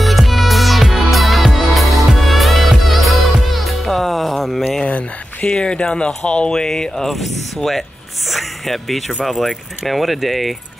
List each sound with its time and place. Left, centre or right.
0.0 s music: centre
4.8 s speech: left
7.1 s speech: centre